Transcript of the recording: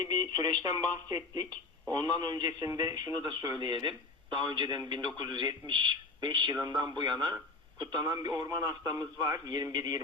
Bir süreçten bahsettik. Ondan öncesinde şunu da söyleyelim. Daha önceden 1975 yılından bu yana kutlanan bir orman haftamız var. 21-20.